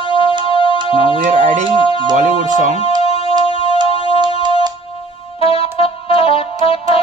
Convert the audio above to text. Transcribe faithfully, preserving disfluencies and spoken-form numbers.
Now we are adding Bollywood song.